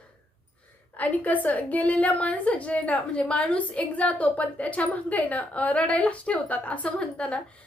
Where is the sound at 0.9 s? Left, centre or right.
Left.